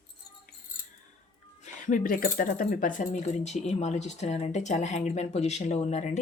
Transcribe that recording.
మీ breakup తర్వాత మీ person మీ గురించి ఏం ఆలోచిస్తున్నారంటే చాలా హ్యాంగ్డ్ మ్యాన్ పొజిషన్లో ఉన్నారండి.